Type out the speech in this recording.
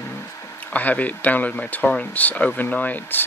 I have it download my torrents overnight.